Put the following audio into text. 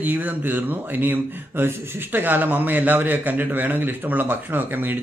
ജീവിതം തീർന്നു. ഇനിയും ശിഷ്ടകാലം അമ്മ എല്ലാവരെയും കണ്ടിട്ട് വേണമെങ്കിൽ ഇഷ്ടമുള്ള ഭക്ഷണമൊക്കെ മേടിച്ച്.